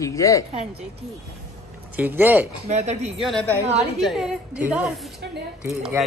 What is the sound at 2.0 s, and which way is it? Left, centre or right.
Speech, centre.